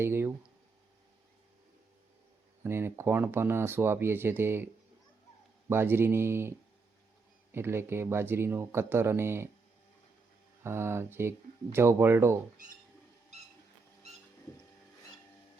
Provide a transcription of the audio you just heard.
ગયું. અને એને ખોણ પણ શું આપીએ છીએ તે બાજરીની, એટલે કે બાજરીનું કતર અને જે જવ ભરડો.